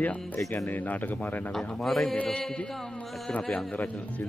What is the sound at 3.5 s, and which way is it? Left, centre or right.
Speech, left.